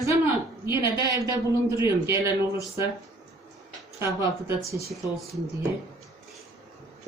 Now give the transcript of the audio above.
Ama yine de evde bulunduruyorum. Gelen olursa kahvaltıda çeşit olsun diye.